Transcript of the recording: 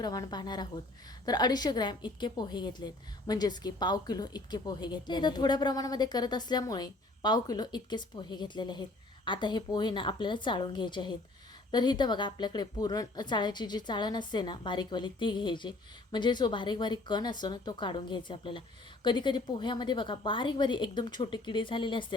प्रमाण पाहणार आहोत. तर 250 ग्रॅम इतके पोहे घेतलेत, म्हणजेच की पाव किलो इतके पोहे घेतले. तर थोड्या प्रमाणामध्ये करत असल्यामुळे पाव किलो इतकेच पोहे घेतलेले आहेत. आता हे पोहे ना आपल्याला चाळून घ्यायचे आहेत. तर इथं बघा आपल्याकडे पुरण चाळायची जी चाळण असते ना बारीकवाली ती घ्यायची, म्हणजे जो बारीक बारीक कण असतो ना तो काढून घ्यायचा आपल्याला. कधी कधी पोह्यामध्ये बघा बारीक बारीक एकदम छोटे किडे झालेले असते.